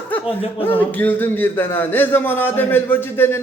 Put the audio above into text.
Ancak o zaman. Güldüm birden ha. Ne zaman Adem Helvacı denen.